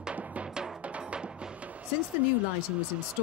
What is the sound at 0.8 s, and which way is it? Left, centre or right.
Music, right.